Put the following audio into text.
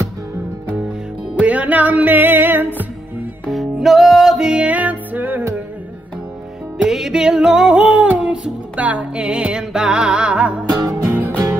We're not meant to know the answer. They belong to the by and by.